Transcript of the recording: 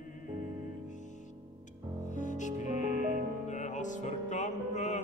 Spinne aus vergangener.